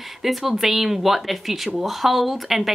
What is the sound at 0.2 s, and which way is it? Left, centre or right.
A woman's voice, centre.